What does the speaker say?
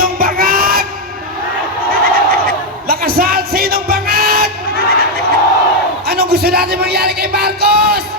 Bangag? Lakasan, sinong bangag? Anong gusto natin mangyari kay Marcos?